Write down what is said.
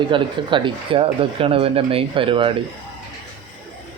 കളിക്കുക, കടിക്കുക, ഇതൊക്കെയാണ് ഇവന്റെ മെയിൻ പരിപാടി.